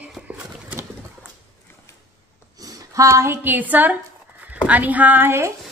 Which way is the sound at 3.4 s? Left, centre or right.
Right.